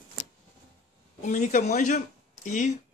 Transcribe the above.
O Mini Kamanja e